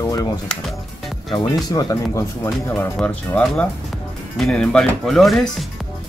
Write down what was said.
Lo volvemos a cerrar. Está buenísimo, también con su manija para poder llevarla. Vienen en varios colores.